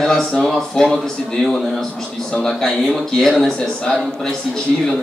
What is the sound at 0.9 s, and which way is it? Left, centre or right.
A man's voice, centre.